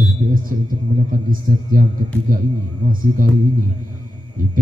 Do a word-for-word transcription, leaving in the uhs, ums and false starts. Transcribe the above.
B S C untuk memenangkan di set yang ketiga ini. Masih kali ini.